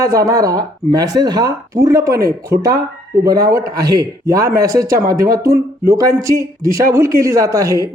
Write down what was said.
जाणारा मेसेज हा पूर्णपणे खोटा व बनावट आहे. या मेसेजच्या माध्यमातून लोकांची दिशाभूल केली जात आहे.